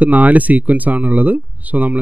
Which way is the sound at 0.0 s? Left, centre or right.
Right.